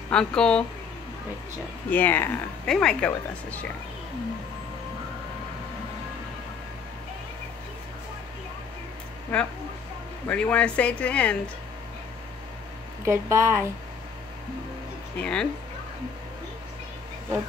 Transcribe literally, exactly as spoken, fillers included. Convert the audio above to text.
Uncle Richard. Yeah, they might go with us this year. Well, what do you want to say to end? Goodbye. And? Goodbye.